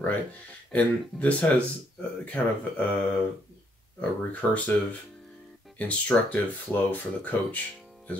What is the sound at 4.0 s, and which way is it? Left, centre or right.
Speech, left.